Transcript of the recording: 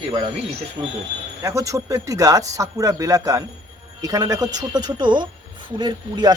এবার আমি নিতে শুরু করব। দেখো ছোট্ট একটি গাছ সাকুরা বেলাকান, এখানে দেখো ছোট ছোট ফুলের কুড়ি।